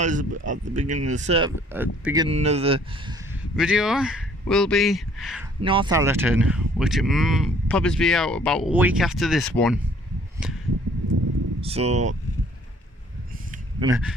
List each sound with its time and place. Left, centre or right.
0.0 s speech: right
3.5 s speech: centre
5.6 s speech: centre
10.4 s a sound: centre
11.6 s speech: centre
13.5 s a sound: centre